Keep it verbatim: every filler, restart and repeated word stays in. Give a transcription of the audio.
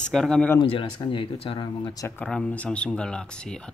Sekarang kami akan menjelaskan yaitu cara mengecek RAM Samsung Galaxy.